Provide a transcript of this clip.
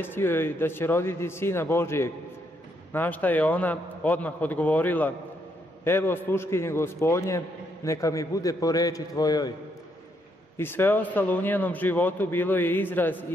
Joj da će roditi Sina Božijeg, na šta je ona odmah odgovorila: Evo sluškinje Gospodnje, neka mi bude po reči tvojoj. I sve ostalo u njenom životu bilo je izraz.